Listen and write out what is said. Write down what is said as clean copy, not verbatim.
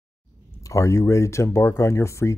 Are you ready to embark on your free